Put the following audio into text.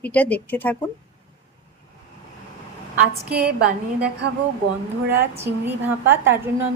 দেখতে থাকুন। আজকে বানিয়ে দেখাবো গন্ধরাজ চিংড়ি ভাপা। তার জন্য আমি